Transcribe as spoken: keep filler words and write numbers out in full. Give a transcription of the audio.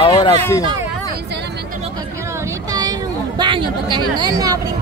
Ahora sí. Sinceramente lo que quiero ahorita es un baño, porque si no es la